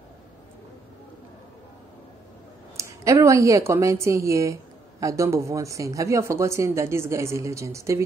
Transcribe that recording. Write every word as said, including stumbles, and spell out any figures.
Everyone here commenting here are dumb of one thing. Have you all forgotten that this guy is a legend? David.